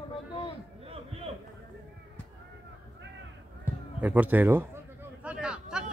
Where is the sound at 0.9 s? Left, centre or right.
Right.